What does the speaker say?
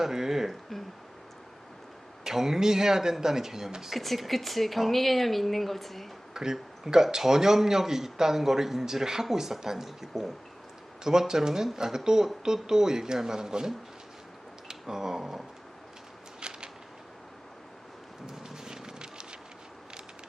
를 격리해야 된다는 개념이 있어요. 이게. 그치, 그치. 격리 개념이 있는 거지. 그리고 그러니까 전염력이 있다는 거를 인지를 하고 있었다는 얘기고, 두 번째로는 또 얘기할 만한 거는